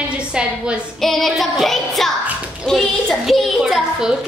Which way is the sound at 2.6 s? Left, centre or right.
Centre.